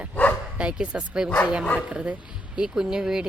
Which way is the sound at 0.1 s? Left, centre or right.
Left.